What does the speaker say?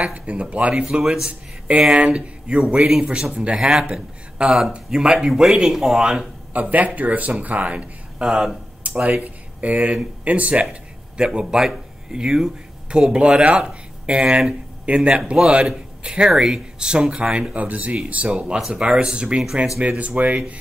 In the body fluids, and you're waiting for something to happen. You might be waiting on a vector of some kind, like an insect that will bite you, pull blood out, and in that blood carry some kind of disease. So lots of viruses are being transmitted this way.